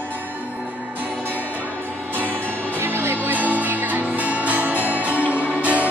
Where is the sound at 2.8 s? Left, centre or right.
Right.